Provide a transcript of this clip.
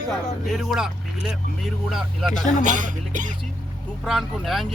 మీరు కూడా ఇలాంటి అక్రమాలను వెలికితీసి తూప్రాన్కు న్యాయం.